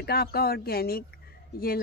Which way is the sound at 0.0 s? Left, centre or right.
Left.